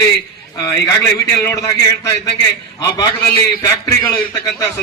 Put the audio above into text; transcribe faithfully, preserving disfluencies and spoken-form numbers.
ಆ, ಈಗಾಗಲೇ ವಿಟಿಎಲ್ ನೋಡಿದ ಹಾಗೆ ಹೇಳ್ತಾ ಇದ್ದಂಗೆ ಆ ಭಾಗದಲ್ಲಿ ಫ್ಯಾಕ್ಟರಿಗಳು ಇರ್ತಕ್ಕಂತ.